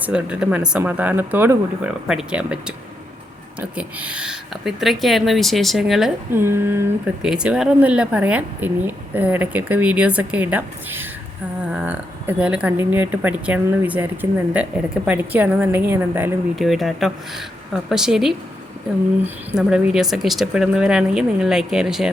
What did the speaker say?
തൊട്ടിട്ട് മനസ്സമാധാനത്തോടു കൂടി പഠിക്കാൻ പറ്റും. ഓക്കെ, അപ്പോൾ ഇത്രയൊക്കെയായിരുന്നു വിശേഷങ്ങൾ. പ്രത്യേകിച്ച് വേറെ ഒന്നുമില്ല പറയാൻ. ഇനി ഇടയ്ക്കൊക്കെ വീഡിയോസൊക്കെ ഇടാം. ഏതായാലും കണ്ടിന്യൂ ആയിട്ട് പഠിക്കാമെന്ന് വിചാരിക്കുന്നുണ്ട്. ഇടയ്ക്ക് പഠിക്കുകയാണെന്നുണ്ടെങ്കിൽ ഞാൻ എന്തായാലും വീഡിയോ ഇടാം കേട്ടോ. അപ്പോൾ ശരി, നമ്മുടെ വീഡിയോസൊക്കെ ഇഷ്ടപ്പെടുന്നവരാണെങ്കിൽ നിങ്ങൾ ലൈക്ക് ചെയ്യാനും ഷെയർ.